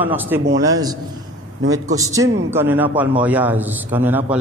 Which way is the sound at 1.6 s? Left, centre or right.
Right.